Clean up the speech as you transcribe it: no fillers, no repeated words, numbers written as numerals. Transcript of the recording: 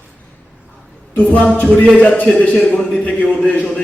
তুফান ছড়িয়ে যাচ্ছে দেশের গণ্ডি থেকে ওদেশ।